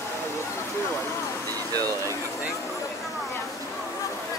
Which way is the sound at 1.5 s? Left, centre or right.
Right.